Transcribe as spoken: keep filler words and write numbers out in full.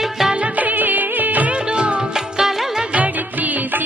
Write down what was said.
తలపేదో కలల గడి తీసి.